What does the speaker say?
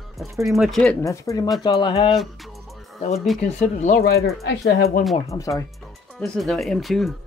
That's pretty much it, and that's pretty much all I have that would be considered lowrider. Actually, I have one more. I'm sorry. This is the M2.